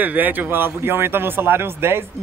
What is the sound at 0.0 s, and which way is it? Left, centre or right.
Speech, right.